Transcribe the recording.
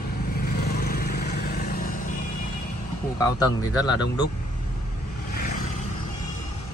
Khu cao tầng thì rất là đông đúc.